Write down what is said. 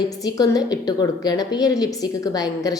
Lipstick ഒന്ന് ഇട്ട് കൊടുക്കുകയാണ്. അപ്പോൾ ഈ ഒരു ലിപ്സ്റ്റിക്കൊക്കെ ഭയങ്കര